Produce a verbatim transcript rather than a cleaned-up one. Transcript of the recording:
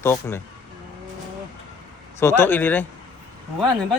ตกนี่ โซ่ตกอีหลีเด้ หมู่บ้านนี่